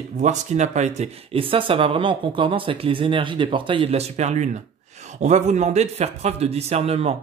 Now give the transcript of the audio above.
Voir ce qui n'a pas été. Et ça, ça va vraiment en concordance avec les énergies des portails et de la superlune. On va vous demander de faire preuve de discernement.